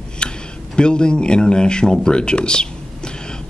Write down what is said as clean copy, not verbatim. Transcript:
Building International Bridges.